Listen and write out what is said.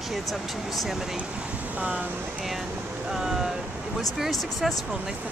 Kids up to Yosemite, and it was very successful. And they